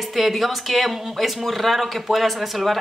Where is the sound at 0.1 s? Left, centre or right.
Centre.